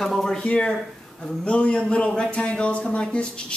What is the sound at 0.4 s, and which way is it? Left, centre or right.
A man's voice, left.